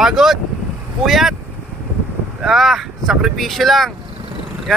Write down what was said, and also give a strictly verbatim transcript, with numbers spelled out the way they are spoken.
Pagod, puyat. Ah, sakripisyo lang.